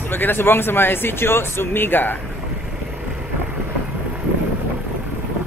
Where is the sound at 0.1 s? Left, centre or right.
Left.